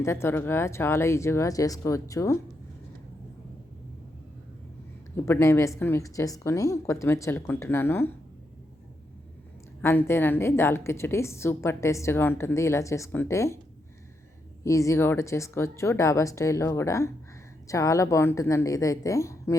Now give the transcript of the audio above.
ఎంత త్వరగా చాలా ఈజీగా చేసుకోవచ్చు. ఇప్పుడు నేను వేసుకుని మిక్స్ చేసుకుని కొత్తిమీర చల్లుకుంటున్నాను. అంతేనండి, దాల్ కిచడి సూపర్ టేస్ట్గా ఉంటుంది. ఇలా చేసుకుంటే ఈజీగా కూడా చేసుకోవచ్చు. డాబా స్టైల్లో కూడా చాలా బాగుంటుందండి ఇదైతే. మీరు.